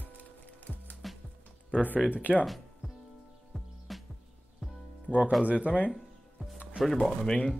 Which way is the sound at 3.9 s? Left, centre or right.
Centre.